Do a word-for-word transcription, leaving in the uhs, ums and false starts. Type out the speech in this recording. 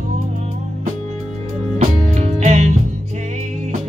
And take.